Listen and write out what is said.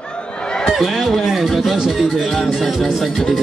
Wewe, imetosha DJ. Asante, asante DJ.